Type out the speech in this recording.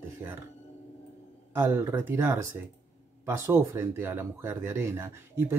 Tejer. Al retirarse, pasó frente a la mujer de arena y